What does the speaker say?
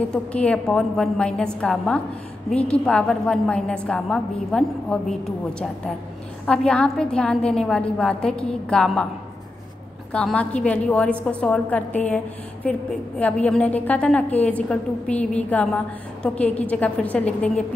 तो K upon 1 minus gamma V की power 1 minus gamma V1 और V2 हो जाता है। अब यहाँ पे ध्यान देने वाली बात है कि गामा की वैल्यू और इसको सॉल्व करते हैं, फिर अभी हमने लिखा था ना K is equal to P V gamma, तो के की जगह फिर से लिख देंगे।